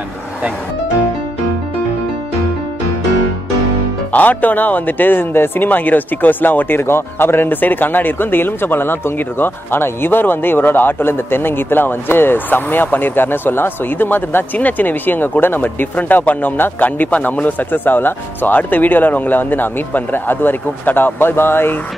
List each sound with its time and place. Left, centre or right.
4.1 s speech: left